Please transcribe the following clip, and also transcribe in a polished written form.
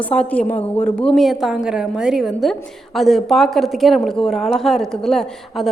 சாத்தியமாகும். ஒரு பூமியை தாங்குகிற மாதிரி வந்து அது பார்க்குறதுக்கே நம்மளுக்கு ஒரு அழகாக இருக்குதுல்ல. அதை.